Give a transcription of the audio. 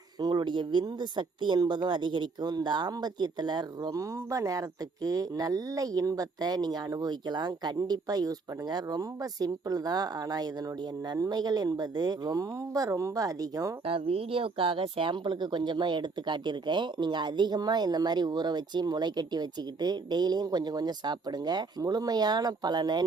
உங்களுடைய விந்து சக்தி என்பதும் அதிகரிக்கும். தாம்பத்தியத்தில் ரொம்ப நேரத்துக்கு நல்ல இன்பத்தை நீங்கள் அனுபவிக்கலாம். கண்டிப்பாக யூஸ் பண்ணுங்கள். ரொம்ப சிம்பிள் தான், ஆனால் இதனுடைய நன்மைகள் என்பது ரொம்ப ரொம்ப அதிகம். நான் வீடியோக்காக சாம்பிளுக்கு கொஞ்சமாக எடுத்து காட்டியிருக்கேன். நீங்கள் அதிகமாக இந்த மாதிரி ஊற வச்சு முளை கட்டி வச்சுக்கிட்டு டெய்லியும் கொஞ்சம் கொஞ்சம் சாப்பிடுங்க. முழுமையான பலனை.